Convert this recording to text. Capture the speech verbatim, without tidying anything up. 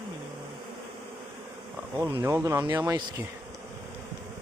Oğlum ne olduğunu anlayamayız ki.